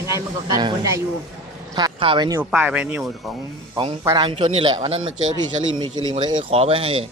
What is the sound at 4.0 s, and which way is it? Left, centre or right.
Speech, centre.